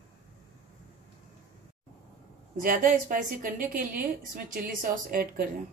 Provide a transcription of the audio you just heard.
ज़्यादा स्पाइसी करने के लिए इसमें chilli sauce add करें।